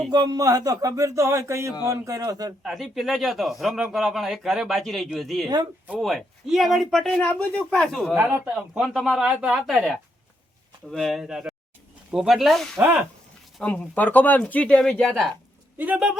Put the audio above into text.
ગામમાં હતો, ખબર તો હોય કઈ ફોન કર્યો સર. હજી પેલા જ હતો રમ રમ કરવા, પણ એક ઘરે બાકી રહી ગયું હજી. એમ? એવું હોય. ઈ વળી પટેલ આબુ દુખ પાછું. ના, ના, ફોન તમારો આવ્યો તો આવતા રહ્યા. હવે પોપટલાલ. હા. આમ પરખોબા આમ ચી ટેમે ગયા તા? ઈ તો.